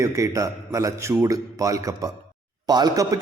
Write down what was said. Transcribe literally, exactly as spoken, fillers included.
ഒക്കെ ഇട്ട നല്ല ചൂട് പാൽക്കപ്പ. പാൽക്കപ്പ.